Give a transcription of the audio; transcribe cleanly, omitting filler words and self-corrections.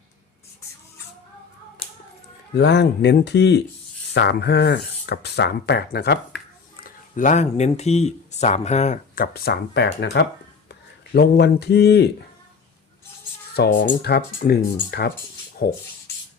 ล่างเน้นที่ 35 กับ 38 นะครับ ล่างเน้นที่ 35 กับ 38 นะครับ ลงวันที่ 2/1/6